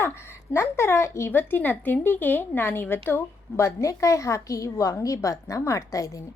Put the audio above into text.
ನಂತರ ಇವತ್ತಿನ ತಿಂಡಿಗೆ ನಾನಿವತ್ತು ಬದನೆಕಾಯಿ ಹಾಕಿ ವಾಂಗಿಬಾತ್ನ ಮಾಡ್ತಾಯಿದ್ದೀನಿ.